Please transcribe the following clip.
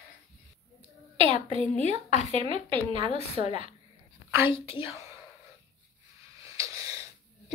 He aprendido a hacerme peinado sola. Ay, tío.